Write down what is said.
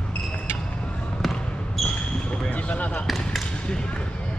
几分了他？